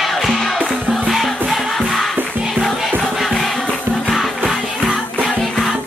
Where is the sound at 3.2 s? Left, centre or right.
Centre.